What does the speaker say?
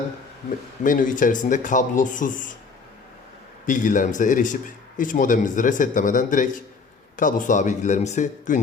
Menü içerisinde kablosuz bilgilerimize erişip hiç modemimizi resetlemeden direkt kablosuz ağ bilgilerimizi